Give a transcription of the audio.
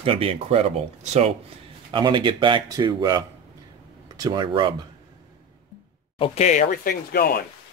It's going to be incredible. So I'm going to get back to my rub. Okay, everything's going.